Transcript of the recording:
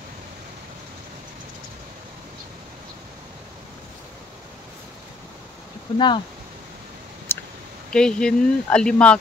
Khuna. Kei hin a lima.